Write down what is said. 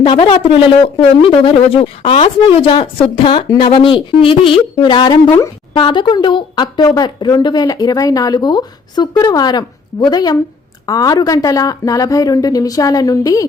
నవరాత్రులలో 9వ రోజు ఆశ్వయుజ శుద్ధ నవమి. ఇది ప్రారంభం 11 అక్టోబర్ 2024 శుక్రవారం ఉదయం 6:42 నుండి.